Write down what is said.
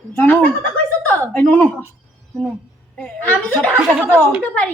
জানো। কথা কইছো তো? এই no no no. আমি যদি ঠিক আছে তো? শুনতে পারি।